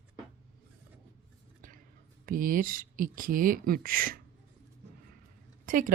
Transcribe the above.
1, 2, 3. Tekrar.